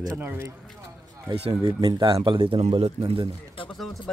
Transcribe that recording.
Sa Norway. Guys, yung bintahan pala dito ng balot nandun. Oh. Tapos doon sa